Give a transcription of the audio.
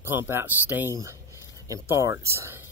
Pump out steam and farts.